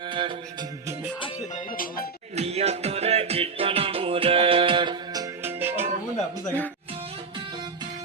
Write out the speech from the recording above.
নিয়তরে ইট বানামুরে। না বুঝা।